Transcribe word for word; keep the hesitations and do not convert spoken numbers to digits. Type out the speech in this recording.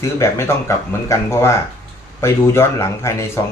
ซื้อแบบไม่ต้องกลับเหมือนกันเพราะว่าไปดูย้อนหลังภายในสอง